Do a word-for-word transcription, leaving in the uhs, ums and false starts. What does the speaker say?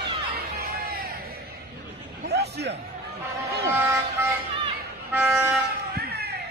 Malaysia.